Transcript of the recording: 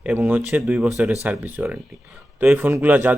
এবং হচ্ছে 2 বছরের সার্ভিস ওয়ারেন্টি। তো এই ফোনগুলো যাদের